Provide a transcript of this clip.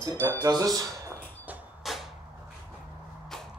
I think that does us.